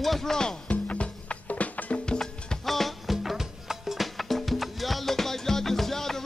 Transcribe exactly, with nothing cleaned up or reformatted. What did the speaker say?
What's wrong? Huh? Y'all look like y'all just jiving.